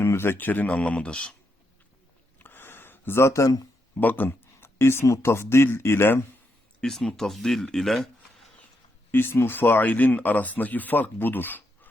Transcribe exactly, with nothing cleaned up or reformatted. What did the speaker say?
Müzekkerin anlamıdır. Zaten bakın, ismu tafdil ile ismu tafdil ile ismu failin arasındaki fark budur.